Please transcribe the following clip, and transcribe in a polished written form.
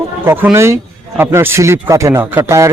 কখনোই আপনার স্লিপ কাটে না টায়ার।